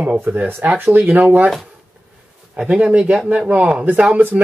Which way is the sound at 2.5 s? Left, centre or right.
Centre.